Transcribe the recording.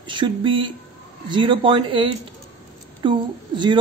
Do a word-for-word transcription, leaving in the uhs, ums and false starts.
Should be zero point eight to zero.